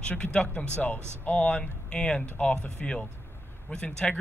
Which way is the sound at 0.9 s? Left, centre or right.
Right.